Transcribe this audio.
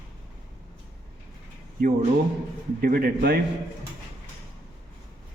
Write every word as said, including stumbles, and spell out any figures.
ಏಳು divided by.